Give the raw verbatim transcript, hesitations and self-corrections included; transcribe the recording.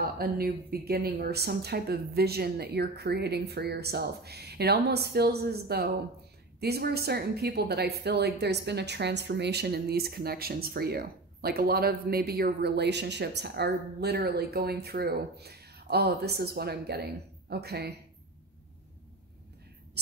A new beginning or some type of vision that you're creating for yourself. It almost feels as though these were certain people that I feel like there's been a transformation in these connections for you. Like a lot of maybe your relationships are literally going through, oh, this is what I'm getting. Okay.